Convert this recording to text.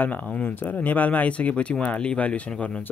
आउनुहुन्छ र नेपालमा आइसकेपछि उहाँहरूले इभ्यालुएसन गर्नुहुन्छ।